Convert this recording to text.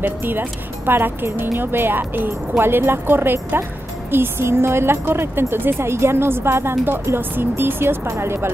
Invertidas para que el niño vea cuál es la correcta, y si no es la correcta, entonces ahí ya nos va dando los indicios para la evaluación.